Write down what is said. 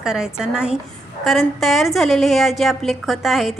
करायचा नाही, कारण तयार झालेले हे जे आपले खत आहे.